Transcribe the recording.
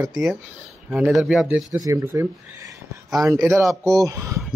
करती है। एंड इधर भी आप देख सकते हैं same to same. And इधर आपको।